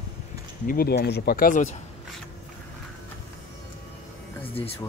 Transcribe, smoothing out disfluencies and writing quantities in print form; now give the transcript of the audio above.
Не буду вам уже показывать. Здесь вот.